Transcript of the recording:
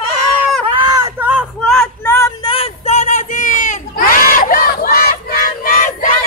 هاتوا اخواتنا من الزنازين، هاتوا اخواتنا من الزنازين.